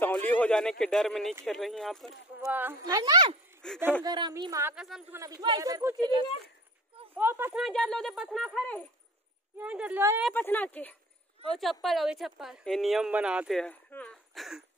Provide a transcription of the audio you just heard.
तौली हो जाने के डर में नहीं खेल रही यहाँ पर। वाह है ना, एकदम गरम ही माँ कसम तुम अभी वैसे कुछ नहीं है। ओ पथना जर लो दे पथना खड़े यहाँ जर लो ये पथना के ओ चप्पल ओ चप्पल। ये नियम बनाते हैं। हाँ।